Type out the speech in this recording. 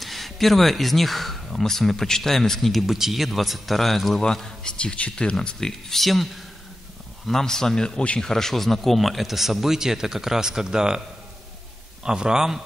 Первое из них мы с вами прочитаем из книги «Бытие», 22 глава, стих 14. Всем нам с вами очень хорошо знакомо это событие. Это как раз когда Авраам